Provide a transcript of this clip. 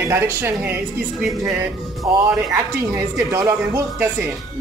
Direction है, इसकी script है और एक्टिंग है, इसके डायलॉग हैं, वो कैसे हैं?